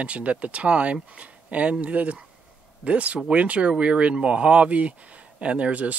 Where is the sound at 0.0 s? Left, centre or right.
Right.